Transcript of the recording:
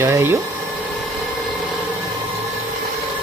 Yo.